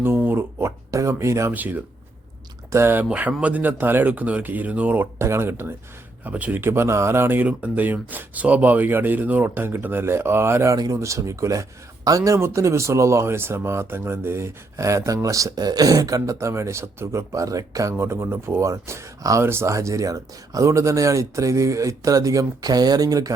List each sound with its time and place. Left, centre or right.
0.0 s speech: right
0.9 s speech: right
1.5 s speech: right
2.7 s speech: right
3.0 s speech: right
5.2 s speech: right
6.2 s speech: right
6.6 s speech: right
7.4 s speech: right
10.8 s speech: right
11.0 s speech: right
17.9 s speech: right